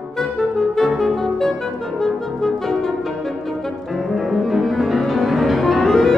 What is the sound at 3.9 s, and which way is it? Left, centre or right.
Music, centre.